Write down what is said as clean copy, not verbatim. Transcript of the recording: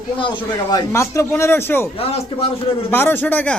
1500 টাকা ভাই। মাত্র 1500। আজকে 1200 টাকা। 1200 টাকা।